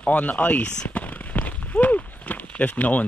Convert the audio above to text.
On the ice. Woo! If no one